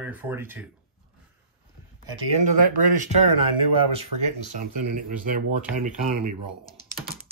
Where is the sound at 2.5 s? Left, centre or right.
Right.